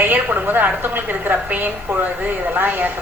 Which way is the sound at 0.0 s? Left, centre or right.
Right.